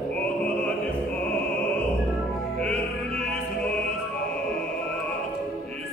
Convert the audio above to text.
Кто-то написал: вернись назад.